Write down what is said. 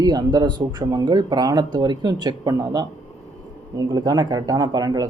அந்தர சூக்ஷமங்கள், பிராணத்து வரைக்கும் செக் பண்ணாதான் உங்களுக்கான கரெக்டான பலன்களை.